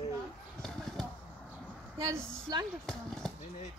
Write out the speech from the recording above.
Ja, das ist lang davon. Nee, nee.